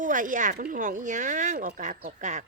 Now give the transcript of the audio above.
ว่าอีอากมันฮ้องอีหยัง ออกกากออกกาก